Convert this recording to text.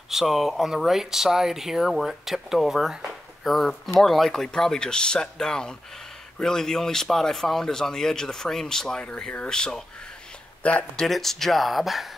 So on the right side here where it tipped over, or more than likely probably just set down, really the only spot I found is on the edge of the frame slider here, so that did its job.